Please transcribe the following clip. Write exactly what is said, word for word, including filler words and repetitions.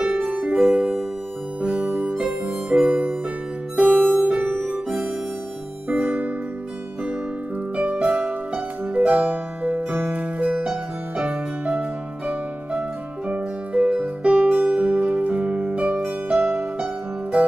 (no speech)